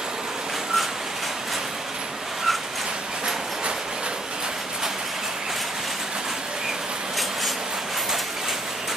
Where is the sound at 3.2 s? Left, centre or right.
Right.